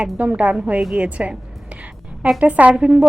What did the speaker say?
একদম ডান হয়ে গিয়েছে। একটা সার্ভিং।